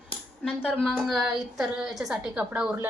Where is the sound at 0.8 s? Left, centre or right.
Centre.